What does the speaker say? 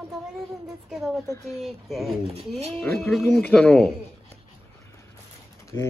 食べれるんですけど、私って。うん。え、くるくんも来たの。